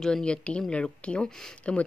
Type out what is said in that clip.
जो उन यतीम लड़कियों के।